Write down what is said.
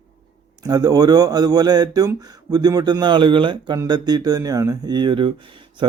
അതുപോലെ ഏറ്റവും ബുദ്ധിമുട്ടുന്ന ആളുകളെ കണ്ടെത്തിയിട്ട് തന്നെയാണ് ഈ ഒരു.